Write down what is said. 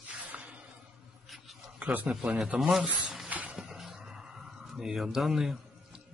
Красная планета Марс. Ее данные.